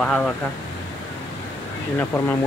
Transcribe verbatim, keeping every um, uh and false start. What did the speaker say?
Trabajado acá de una forma muy